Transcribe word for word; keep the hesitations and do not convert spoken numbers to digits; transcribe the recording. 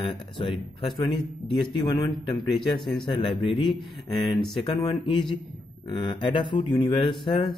Sorry, first one is D S T one one temperature sensor library, and second one is uh, Adafruit Universal.